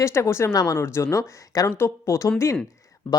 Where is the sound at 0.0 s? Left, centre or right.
Left.